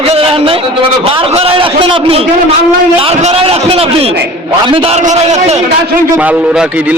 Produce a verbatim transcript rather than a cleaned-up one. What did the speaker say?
দাঁড় করাই রাখছেন আপনি, দাঁড় করাই রাখছেন আপনি, আপনি দাঁড় করাই রাখছেন। মাল ওরা কি?